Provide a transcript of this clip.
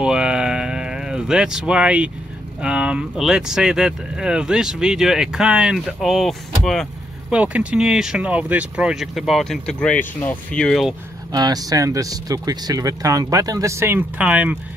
That's why let's say that this video a kind of well, continuation of this project about integration of fuel senders to Quicksilver tank, but at the same time